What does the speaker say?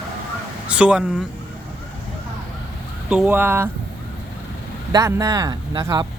ส่วน ตัว ด้านหน้านะครับ